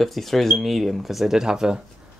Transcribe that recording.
53 is a medium because they did have a